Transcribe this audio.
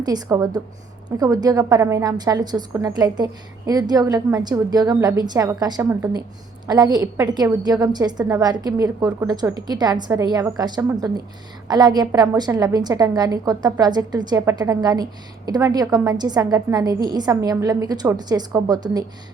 తీసుకోవద్దు. ఇక ఉద్యోగపరమైన అంశాలు చూసుకున్నట్లయితే నిరుద్యోగులకు మంచి ఉద్యోగం లభించే అవకాశం ఉంటుంది. అలాగే ఇప్పటికే ఉద్యోగం చేస్తున్న వారికి మీరు కోరుకున్న చోటికి ట్రాన్స్ఫర్ అయ్యే అవకాశం ఉంటుంది. అలాగే ప్రమోషన్ లభించటం కానీ, కొత్త ప్రాజెక్టులు చేపట్టడం కానీ, ఇటువంటి ఒక మంచి సంఘటన అనేది ఈ సమయంలో మీకు చోటు చేసుకోబోతుంది.